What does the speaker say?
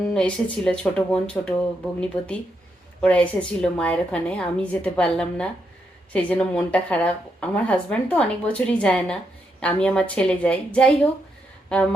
এসেছিল, ছোট বোন, ছোট ভগ্নিপতি, ওরা এসেছিল মায়ের ওখানে, আমি যেতে পারলাম না, সেই জন্য মনটা খারাপ। আমার হাজব্যান্ড তো অনেক বছরই যায় না, আমি আমার ছেলে যাই। যাই হোক।